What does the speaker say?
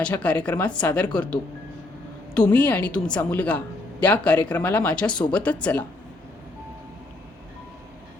माझ्या कार्यक्रमात सादर करतो. तुम्ही आणि तुमचा मुलगा त्या कार्यक्रमाला माझ्यासोबतच चला.